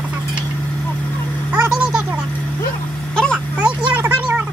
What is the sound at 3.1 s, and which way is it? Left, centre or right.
Vehicle, centre.